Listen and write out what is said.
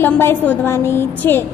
લંબાઈ શોધવાની છે.